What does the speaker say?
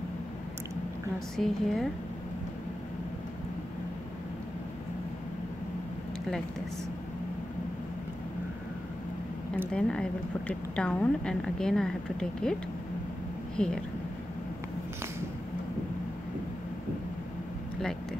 Now see here, like this, and then I will put it down, and again I have to take it here like this.